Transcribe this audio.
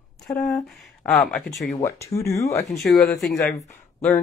Ta-da! I can show you what to do. I can show you other things I've learned.